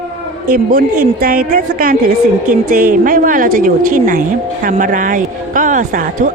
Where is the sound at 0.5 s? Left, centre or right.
Right.